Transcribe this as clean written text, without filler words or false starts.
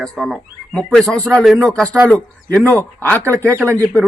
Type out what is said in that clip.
చేస్తున్నాం. 30 సంవత్సరాలు ఎన్నో కష్టాలు, ఎన్నో ఆకలి కేకలని చెప్పి.